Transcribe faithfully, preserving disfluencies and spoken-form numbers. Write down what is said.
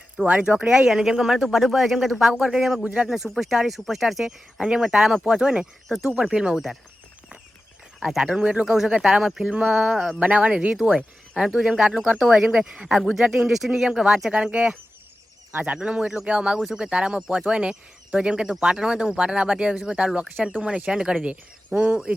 તું હારી ચોકડી આવી અને જેમ કે મને તું બધું જેમ કે તું પાકું કર કે જેમ કે ગુજરાતના સુપરસ્ટાર સુપરસ્ટાર છે અને જેમ કે તારામાં પહોંચ હોય ને તો તું પણ ફિલ્મમાં ઉતાર. આ ચાટણ હું એટલું કહું છું કે તારામાં ફિલ્મ બનાવવાની રીત હોય અને તું જેમ કે આટલું કરતો હોય, જેમ કે આ ગુજરાતી ઇન્ડસ્ટ્રીની જેમ કે વાત છે, કારણ કે આ જાટુને હું એટલું કહેવા માગું છું કે તારામાં પહોંચ હોય ને તો જેમ કે તું પાટણ હોય તો હું પાટણ આવવા આવી છું, તારું લોકેશન તું મને સેન્ડ કરી દે, હું.